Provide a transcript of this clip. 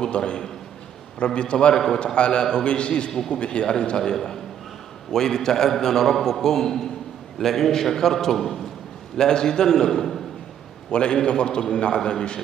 Daray Rabbi tabaaraka wa tacaala ogeysiis buu ku bixiyey arrintaa iyada. Waid ta'adana rabbukum lain shakartum laasiidannakum walain kafartum ina cadaabii shadiid.